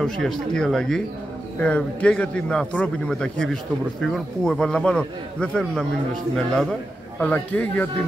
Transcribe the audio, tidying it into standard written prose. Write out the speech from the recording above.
Ουσιαστική αλλαγή και για την ανθρώπινη μεταχείριση των προσφύγων που, επαναλαμβάνω, δεν θέλουν να μείνουν στην Ελλάδα, αλλά και για την